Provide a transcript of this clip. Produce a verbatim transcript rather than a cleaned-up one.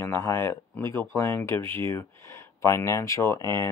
On the Hyatt legal plan gives you financial and